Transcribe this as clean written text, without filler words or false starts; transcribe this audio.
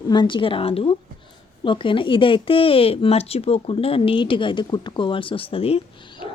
మంచిగా రాదు. ఓకేనా? ఇదైతే మర్చిపోకుండా నీట్గా అయితే కుట్టుకోవాల్సి వస్తుంది.